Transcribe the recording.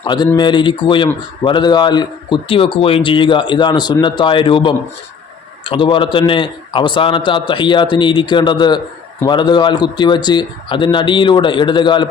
അതിന്മേലിരിക്കുകയും വലതുകാൽ കുത്തിവെക്കുകയും ചെയ്യുക. ഇതാണ് സുന്നത്തായ രൂപം. അതുപോലെ തന്നെ അവസാനത്തെ അത്തഹിയ്യാത്തിന് ഇരിക്കേണ്ടത് വലതുകാൽ കുത്തിവെച്ച് അതിനടിയിലൂടെ ഇടതുകാൽ.